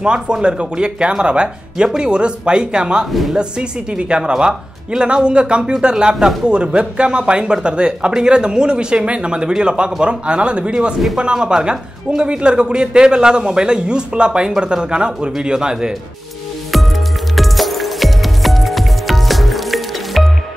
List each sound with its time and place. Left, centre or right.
0.0 s a man's voice: right
3.1 s speech: centre
3.3 s a man's voice: right
17.4 s music: centre